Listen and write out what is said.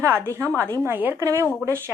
அதிகம். அதையும் நான் ஏற்கனவே உங்கள் கூட.